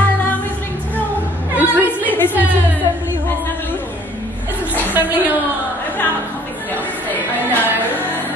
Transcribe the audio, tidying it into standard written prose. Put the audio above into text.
Hello, Islington Hall. Hello, Islington Assembly Hall. Assembly Hall. Assembly Hall. I hope I'm not coughing to get off stage. I know.